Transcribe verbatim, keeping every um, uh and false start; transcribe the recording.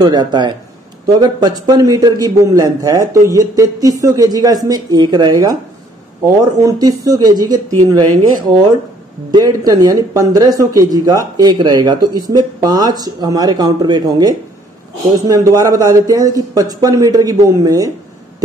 हो जाता है। तो अगर पचपन मीटर की बूम लेंथ है तो ये तैंतीस सौ केजी का इसमें एक रहेगा और उनतीस सौ केजी के तीन रहेंगे और डेढ़ टन यानी पंद्रह सौ केजी का एक रहेगा। तो इसमें पांच हमारे काउंटर वेट होंगे। तो इसमें हम दोबारा बता देते हैं कि पचपन मीटर की बूम में।